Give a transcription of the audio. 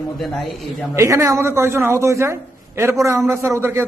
মধ্যে নাই এই যে আমরা। এখানে আমাদের কয়েকজন আহত হয়ে যায়। এরপরে আমরা স্যার ওদেরকে।